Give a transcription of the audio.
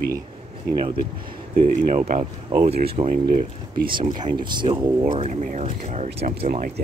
You know, that, you know, about, oh, there's going to be some kind of civil war in America or something like that.